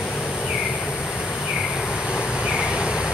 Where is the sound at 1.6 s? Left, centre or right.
Centre.